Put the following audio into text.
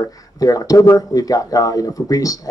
there in October. We've got Fabrice.